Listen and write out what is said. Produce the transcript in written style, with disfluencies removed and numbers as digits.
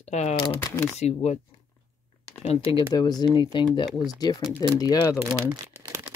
Let me see what, I'm trying to think if there was anything that was different than the other one.